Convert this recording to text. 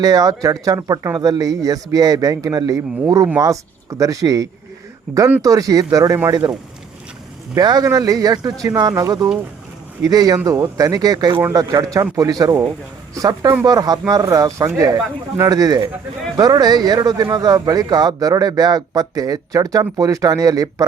ಜಿಲ್ಲೆಯ ಚಡಚಣ ಪಟ್ಟಣದಲ್ಲಿ ಎಸ್ಬಿಐ ಬ್ಯಾಂಕಿನಲ್ಲಿ ಮೂರು ಮಾಸ್ಕ್ ಧರಿಸಿ ಗನ್ ತೋರಿಸಿ ದರೋಡೆ ಮಾಡಿದರು. ಬ್ಯಾಗ್ನಲ್ಲಿ ಎಷ್ಟು ಚಿನ್ನ, ನಗದು ಇದೆ ಎಂದು ತನಿಖೆ ಕೈಗೊಂಡ ಚಡಚಣ ಪೊಲೀಸರು ಸೆಪ್ಟೆಂಬರ್ 16ರ ಸಂಜೆ ನಡೆದಿದೆ ದರೋಡೆ. 2 ದಿನದ ಬಳಿಕ ದರೋಡೆ ಬ್ಯಾಗ್ ಪತ್ತೆ ಚಡಚಣ ಪೊಲೀಸ್ ಠಾಣೆಯಲ್ಲಿ.